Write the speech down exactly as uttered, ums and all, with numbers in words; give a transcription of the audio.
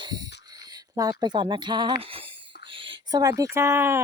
ลาไปก่อนนะคะ สวัสดีค่ะ